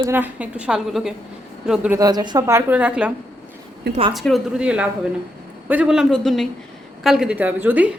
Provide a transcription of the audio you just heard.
না একটু শালগুলোকে রোদ্দুরে দেওয়া যাক, সব বার করে রাখলাম, কিন্তু আজকে রোদ্দুরে দিয়ে লাভ হবে না। ওই যে বললাম রোদ্দুর নেই, কালকে দিতে হবে যদি।